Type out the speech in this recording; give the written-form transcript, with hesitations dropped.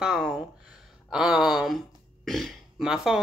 Phone. My phone.